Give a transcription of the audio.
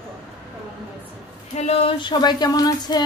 Hello, সবাই কেমন আছেন?